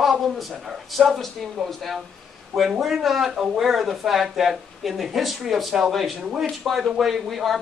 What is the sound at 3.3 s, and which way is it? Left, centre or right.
Speech, centre.